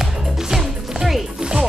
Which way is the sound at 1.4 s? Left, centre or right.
Centre.